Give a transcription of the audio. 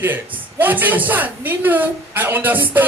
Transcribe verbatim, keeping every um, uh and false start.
Years. Wọ́n ti wà nínú I understand.